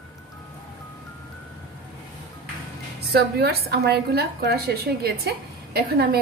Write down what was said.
So viewers, আমার এগুলা করা শেষ হয়ে গিয়েছে। এখন আমি